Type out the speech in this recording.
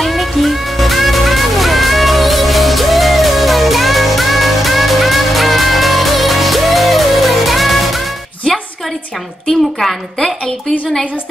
Ελληνική. Γεια σας κορίτσια μου, τι μου κάνετε; Ελπίζω να είσαστε